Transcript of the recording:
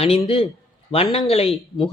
அணிந்து வண்ணங்களை.